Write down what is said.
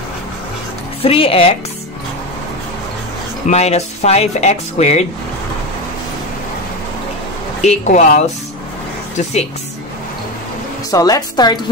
3x minus 5x squared equals to 6. So let's start.